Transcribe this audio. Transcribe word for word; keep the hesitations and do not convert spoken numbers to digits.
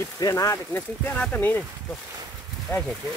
Penada, que nós tem que penar também, né? É, gente,